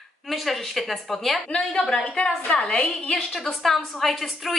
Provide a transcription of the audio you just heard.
Myślę, że świetne spodnie. No i dobra, i teraz dalej. Jeszcze dostałam, słuchajcie, strój.